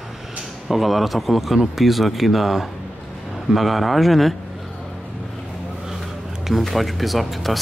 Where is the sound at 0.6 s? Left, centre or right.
Centre.